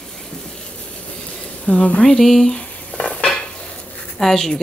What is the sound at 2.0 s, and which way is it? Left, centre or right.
Speech, centre.